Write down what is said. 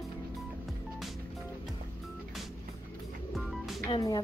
And the